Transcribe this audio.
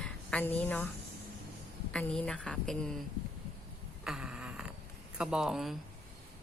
อันนี้เนาะ อันนี้นะคะเป็น กระบอง